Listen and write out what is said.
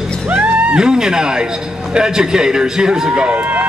Unionized educators years ago.